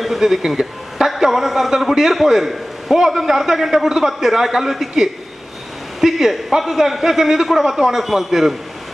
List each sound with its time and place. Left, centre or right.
0.0 s a man's voice: centre